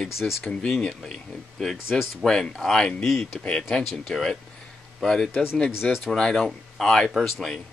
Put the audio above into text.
Exists conveniently. It exists when I need to pay attention to it, but it doesn't exist when I personally